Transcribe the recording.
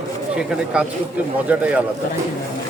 সেখানে কাজ করতে মজাটাই আলাদা।